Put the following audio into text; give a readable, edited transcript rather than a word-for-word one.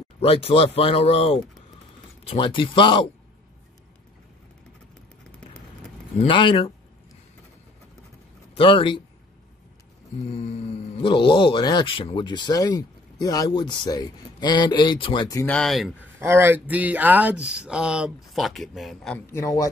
Right to left, final row. 24. Niner. 30. Little lull in action, would you say? Yeah, I would say. And a 29. All right, the odds, fuck it, man. You know what?